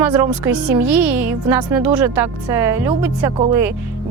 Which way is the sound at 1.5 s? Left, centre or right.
Centre.